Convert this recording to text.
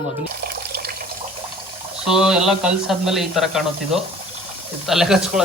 So ಎಲ್ಲ ಕಲ್ಸಾದ್ಮೇಲೆ ಈ ಥರ ಕಾಣುತ್ತಿದ್ದು. ಇದು ತಲೆಗೆ ಹಚ್ಕೊಳ್ಳೋ.